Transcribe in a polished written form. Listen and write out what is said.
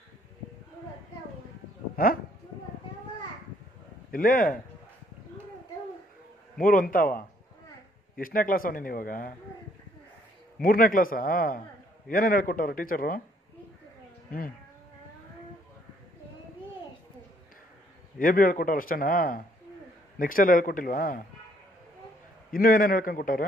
ಹಾಂ, ಇಲ್ಲಿ ಮೂರು ಅಂತಾವ. ಎಷ್ಟನೇ ಕ್ಲಾಸವ ನೀನು ಇವಾಗ? ಮೂರನೇ ಕ್ಲಾಸಾ? ಏನೇನು ಹೇಳ್ಕೊಟ್ಟವ್ರು ಟೀಚರು? ಹ್ಞೂ, AB ಹೇಳ್ಕೊಟ್ಟವ್ರು ಅಷ್ಟೇನಾ? ನೆಕ್ಸ್ಟ್ ಎಲ್ಲ ಹೇಳ್ಕೊಟ್ಟಿಲ್ವಾ? ಇನ್ನೂ ಏನೇನು ಹೇಳ್ಕೊಂಡು ಕೊಟ್ಟವ್ರೆ?